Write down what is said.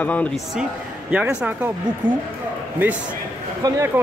À vendre ici. Il en reste encore beaucoup, mais première.